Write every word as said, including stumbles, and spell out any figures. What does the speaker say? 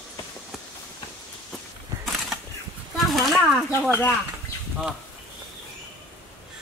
干活呢，小伙子。啊。